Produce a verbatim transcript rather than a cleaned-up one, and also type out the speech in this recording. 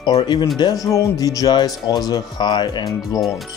Or even Dedrone, D J I's other high-end drones.